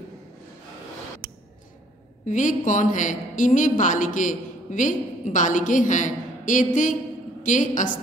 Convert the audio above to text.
वे कौन है? इमे बालिके, वे बालिके हैं। एते के।